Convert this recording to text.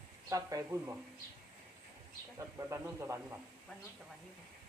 ตัดไปพุ่นบ่ ตัดไปบ้านโนนสวรรค์บ่ บ้านโนนสวรรค์นี่บ่